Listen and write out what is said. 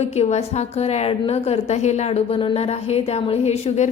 किंवा साखर ॲड न करता हे लाडू बनवणार आहे, त्यामुळे हे शुगर.